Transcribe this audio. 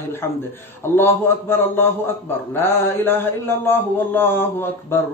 Alhamd. Allahu Akbar, Allahu Akbar. La ilaha illallah, wallahu akbar.